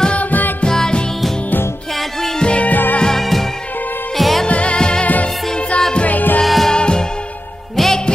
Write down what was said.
Oh, my darling, can't we make up? Ever since our breakup, make